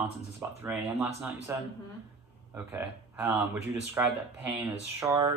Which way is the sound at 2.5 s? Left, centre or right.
Centre.